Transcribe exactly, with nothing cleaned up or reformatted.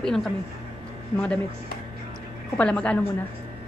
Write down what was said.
Lang kami ng mga damit. Ako pala mag-ano muna.